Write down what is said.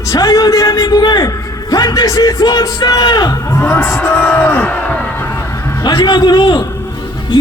자유 대한민국을 반드시 수호합시다! 수호합시다! 마지막으로.